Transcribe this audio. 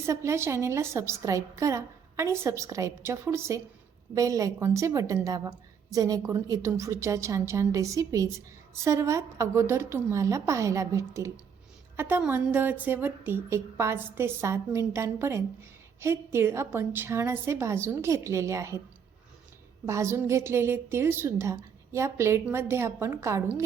आपल्या चॅनेलला सबस्क्राईब करा आणि सबस्क्राईबच्या पुढचे बेल आयकॉनचे बटन दाबा, जेणेकरून इथून पुढच्या छान छान रेसिपीज सर्वात अगोदर तुम्हाला पाहायला भेटतील. आता मंद आचेवरती एक 5 ते 7 मिनिटांपर्यंत हे तीळ आपण छान असे भाजून घेतलेले आहेत. भाजून घेतलेले तीळसुद्धा या प्लेटमध्ये आपण काढून.